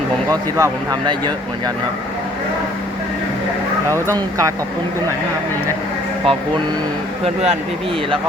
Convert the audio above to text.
ผมก็คิดว่าผมทำได้เยอะเหมือนกันครับ เราต้องการปรับปรุงตรงไหนบ้างครับมีไหม ขอบคุณเพื่อนๆ พี่ๆ แล้วก็